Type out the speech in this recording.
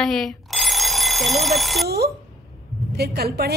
है। चलो बच्चों, फिर कल पढ़ेंगे।